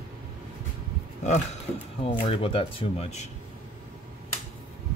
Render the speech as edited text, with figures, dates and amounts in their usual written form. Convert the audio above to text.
I won't worry about that too much.